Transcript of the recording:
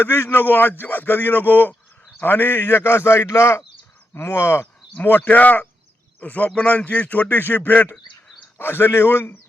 कधीच नको, अजिबात कधी नको. आणि एका साईडला मोठ्या स्वप्नांची छोटीशी भेट असं लिहून.